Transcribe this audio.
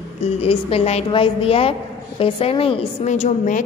इसमें line wise दिया है, वैसे नहीं, इसमें जो मैच।